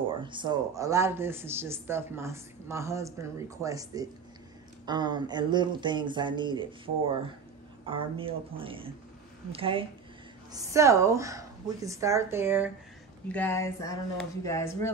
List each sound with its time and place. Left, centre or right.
0.2 s a man's voice: centre
7.8 s a man's voice: centre
13.3 s speech: centre